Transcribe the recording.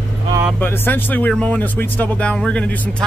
But essentially we are mowing this wheat stubble down. We're going to do some